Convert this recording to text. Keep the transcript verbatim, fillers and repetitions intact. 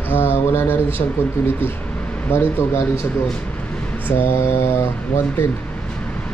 Uh, wala na rin siyang continuity. Bali ito galing siya doon sa one ten.